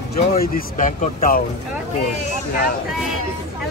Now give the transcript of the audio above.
Enjoy this Bangkok town. Okay. Yeah.